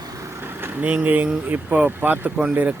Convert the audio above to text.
நீங்கள் இப்போ பார்த்து கொண்டிருக்க.